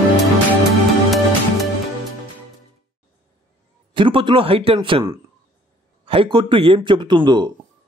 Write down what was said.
తిరుపతిలో high tension, high court ఏం చెబుతుందో?